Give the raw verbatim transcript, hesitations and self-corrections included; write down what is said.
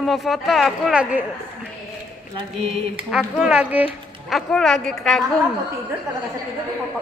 Mau foto, aku lagi lagi aku lagi aku lagi kagum. Mau tidur, kalau nggak tidur foto.